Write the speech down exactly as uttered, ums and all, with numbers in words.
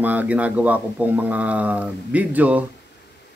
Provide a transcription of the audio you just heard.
Mga ginagawa ko pong mga video.